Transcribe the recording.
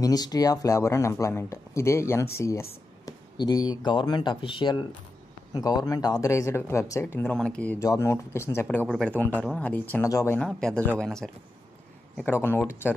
Ministry of Labour and Employment, ఇదే NCS. ఇది government official, government authorized website. ఇందులో మనకి జాబ్ నోటిఫికేషన్స్ ఎప్పటికప్పుడు పెడుతూ ఉంటారు. అది చిన్న జాబ్ అయినా పెద్ద జాబ్ అయినా సరే. ఇక్కడ ఒక నోట్ ఇచ్చారు.